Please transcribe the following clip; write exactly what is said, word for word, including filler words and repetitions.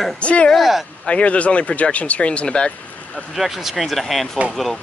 Cheer! I hear there's only projection screens in the back. Uh, projection screens and a handful of little